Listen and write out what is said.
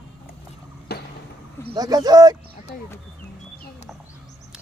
দেখা যাক।